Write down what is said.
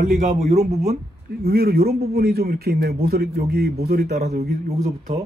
관리가 뭐 이런 부분, 의외로 이런 부분이 좀 이렇게 있네요. 모서리, 여기 모서리 따라서 여기서부터.